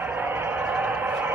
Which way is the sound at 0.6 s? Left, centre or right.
Right.